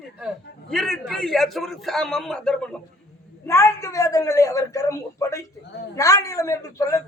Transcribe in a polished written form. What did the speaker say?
இருக்கு யசுர் சாமம் அதர்வனம் 4 வேதங்களை அவர் கரம் ஒப்படைத்து நானிலம் என்று சொல்ல.